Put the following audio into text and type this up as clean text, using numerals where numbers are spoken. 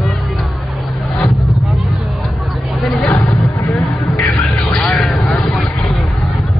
R.2.